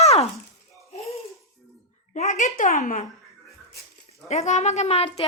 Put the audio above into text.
লাগে তো আমার। দেখো আমাকে মারতে।